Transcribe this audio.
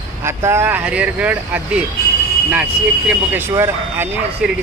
आता हरिहरगड आधी नाशिक, त्र्यंबकेश्वर आणि शिर्डी.